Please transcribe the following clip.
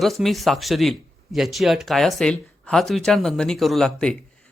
तरच मी साक्ष देईल. याची अट काय असेल हाच विचार नंदिनी करू लागते.